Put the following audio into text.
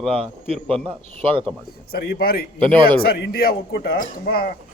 ತೀರ್ಪನ್ನು ಸ್ವಾಗತ ಮಾಡಿದೆ. ಸರ್, ಈ ಬಾರಿ ಧನ್ಯವಾದಗಳು. ಸರ್, ಇಂಡಿಯಾ ಒಕ್ಕೂಟ ತುಂಬಾ.